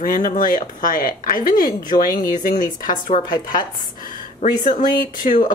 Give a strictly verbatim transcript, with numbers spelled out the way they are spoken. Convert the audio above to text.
Randomly apply it. I've been enjoying using these Pasteur pipettes recently to